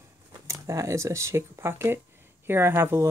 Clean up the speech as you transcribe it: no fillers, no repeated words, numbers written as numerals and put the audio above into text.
That is a shaker pocket. Here I have a little